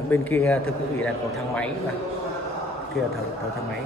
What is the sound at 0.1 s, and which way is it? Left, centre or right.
A man's voice, centre.